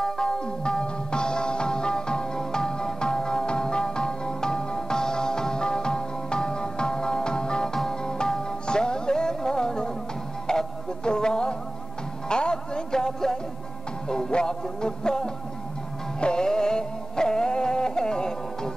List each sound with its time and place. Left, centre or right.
0.0 s music: centre